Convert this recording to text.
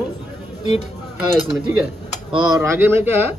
Seat है इसमें, ठीक है। और आगे में क्या है?